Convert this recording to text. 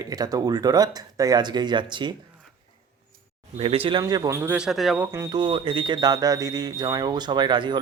এটা তো উল্টো রথ, তাই আজকেই যাচ্ছি। ভেবেছিলাম যে বন্ধুদের সাথে যাব, কিন্তু এদিকে দাদা দিদি জামাইবাবু সবাই রাজি হলো।